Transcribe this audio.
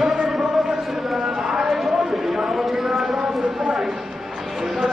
I told you, you don't get around twice.